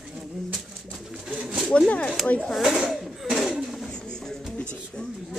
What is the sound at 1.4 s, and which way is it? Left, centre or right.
Pigeon, centre.